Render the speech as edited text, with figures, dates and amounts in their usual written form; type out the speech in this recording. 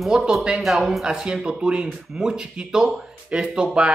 Moto tenga un asiento touring muy chiquito, esto va